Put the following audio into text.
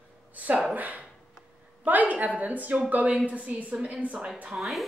So, by the evidence, you're going to see some inside time.